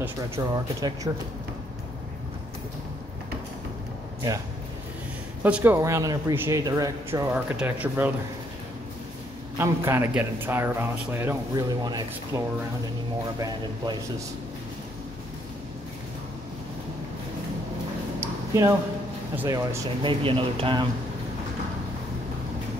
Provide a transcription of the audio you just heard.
This retro architecture. Yeah. Let's go around and appreciate the retro architecture, brother. I'm kind of getting tired, honestly. I don't really want to explore around any more abandoned places. You know, as they always say, maybe another time.